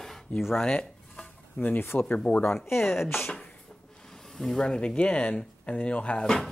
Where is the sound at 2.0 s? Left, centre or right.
Left.